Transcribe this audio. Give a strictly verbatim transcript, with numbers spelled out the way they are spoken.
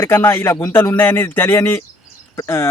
ఎవరికన్నా ఇలా గుంతలు ఉన్నాయని తెలియని ఆ,